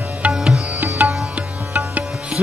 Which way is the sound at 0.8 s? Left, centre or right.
Right.